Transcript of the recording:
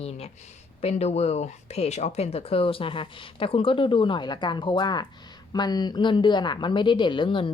เนี่ย เป็น The World Page of Pentacles นะคะ แต่คุณก็ดูดูหน่อยละกัน เพราะว่ามันเงินเดือนอะมันไม่ได้เด่นเรื่องเงิน